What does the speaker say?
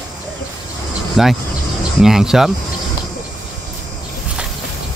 Đây, nhà hàng xóm.